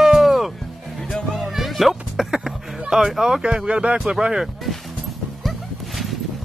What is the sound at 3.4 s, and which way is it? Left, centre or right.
Speech, centre.